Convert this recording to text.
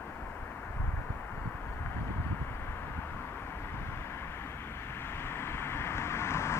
(no speech)